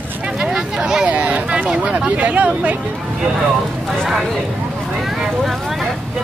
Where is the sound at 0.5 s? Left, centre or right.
Centre.